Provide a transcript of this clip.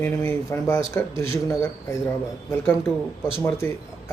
నేను మీ Phani Bhaskar, Dilsukh Nagar, Hyderabad. Welcome to Pasumarthi.